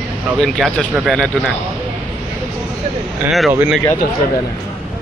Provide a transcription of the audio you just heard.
Robin क्या चश्मे पहने तूने? रॉबिन ने क्या चश्मे पहने?